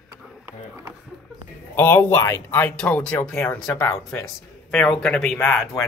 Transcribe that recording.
All right, I told your parents about this. They're gonna be mad when